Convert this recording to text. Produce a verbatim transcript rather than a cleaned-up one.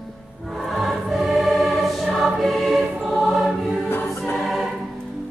And this shall be for music.